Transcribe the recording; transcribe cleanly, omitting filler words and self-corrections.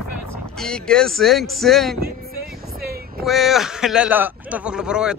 ايكا 5 5. Oui، لا لا، حطو فوق البرويط.